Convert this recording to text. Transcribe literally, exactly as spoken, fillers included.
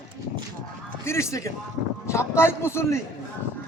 তিরিশ সেকেন্ড। সাপ্তাহিক মুসল্লি।